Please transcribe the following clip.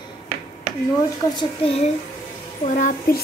Note कर सकते हैं और आप फिर।